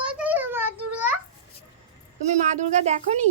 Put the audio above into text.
মা দুর্গা? তুমি মা দুর্গা দেখোনি?